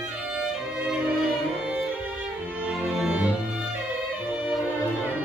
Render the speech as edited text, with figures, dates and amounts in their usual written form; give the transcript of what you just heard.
(no speech)